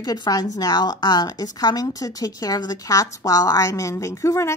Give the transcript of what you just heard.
Good friends now, is coming to take care of the cats while I'm in Vancouver.